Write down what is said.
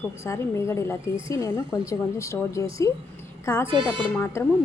ఒకసారి మీగడ ఇలా తీసి నేను కొంచెం కొంచెం స్టోర్ చేసి కాసేటప్పుడు మాత్రము.